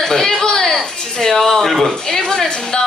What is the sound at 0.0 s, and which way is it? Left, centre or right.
Speech, centre.